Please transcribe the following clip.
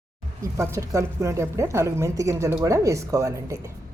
ఈ పచ్చడి కలుపుకునేటప్పుడే 4 మెంతి గింజలు కూడా వేసుకోవాలండి.